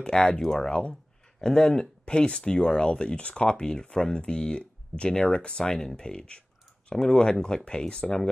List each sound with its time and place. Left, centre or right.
0.0 s speech: centre